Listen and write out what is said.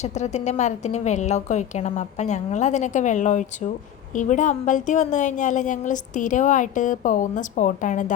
നക്ഷത്രത്തിന്റെ മരത്തിന് വെള്ളമൊക്കെ ഒഴിക്കണം. അപ്പം ഞങ്ങളതിനൊക്കെ വെള്ളം ഒഴിച്ചു. ഇവിടെ അമ്പലത്തിൽ വന്നു കഴിഞ്ഞാൽ ഞങ്ങൾ സ്ഥിരമായിട്ട് പോകുന്ന സ്പോട്ടാണ്.